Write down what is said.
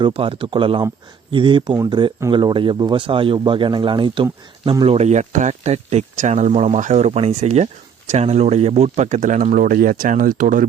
பார்த்து கொள்ளலாம். இதே போன்று உங்களுடைய விவசாய உபகரணங்கள் அனைத்தும் நம்மளுடைய tractor tech channel மூலமாக விற்பனை செய்ய சேனலுடைய போட் பக்கத்தில் நம்மளுடைய சேனல் தொடர்பு.